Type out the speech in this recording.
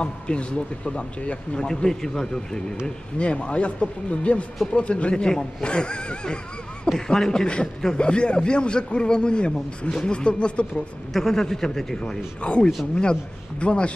Mam 5 złotych, to dam ci, jak nie mam. To Dziękuję ci bardzo uprzejmie, wiesz? Nie ma, a ja wiem 100%, że nie mam, kurwa. Chwalił cię Wiem, że kurwa, no nie mam, na 100%. Do końca życia będę cię chwalił. Chuj tam, u меня 12.